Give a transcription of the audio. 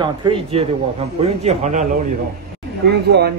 特意接的，我看不用进航站楼里头，不用坐安。